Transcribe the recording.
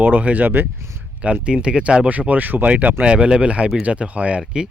বড় হয়ে যাবে, কারণ 3 থেকে 4 বছর পরে সুপারিটা আপনার অ্যাভেলেবেল হাইব্রিড জাতের হয় আর কি।